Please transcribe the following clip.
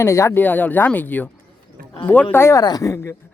એને જાડી જામી ગયો. બોટ તો આવ્યા રાખે.